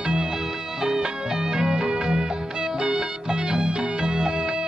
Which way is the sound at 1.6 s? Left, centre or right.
Centre.